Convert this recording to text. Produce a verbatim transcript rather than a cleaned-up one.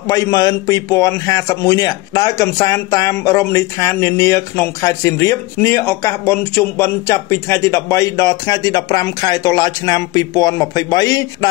បីម៉ឺនពីរពាន់ហាសិបមួយនាក់ ដើរកម្សាន្តតាមរមណីយដ្ឋាននានាក្នុងខេត្តសៀមរាប នាឱកាសបុណ្យភ្ជុំបិណ្ឌចាប់ពីថ្ងៃទីដប់បីដល់ថ្ងៃទីដប់ប្រាំខែតុលាឆ្នាំពីរពាន់ម្ភៃបី។